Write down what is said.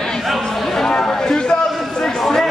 2016.